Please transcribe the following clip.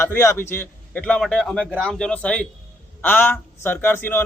ખાતરી આપી છે. એટલા માટે અમે ગ્રામજનો સહિત આ સરકારશ્રીનો.